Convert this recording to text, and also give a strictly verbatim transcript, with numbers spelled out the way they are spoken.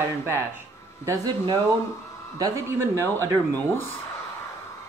Iron Bash. Does it know? Does it even know other moves?